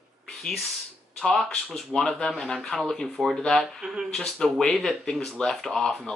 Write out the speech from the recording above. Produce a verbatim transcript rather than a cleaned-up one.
Peace talks was one of them, and I'm kind of looking forward to that. Mm-hmm. Just the way that things left off in the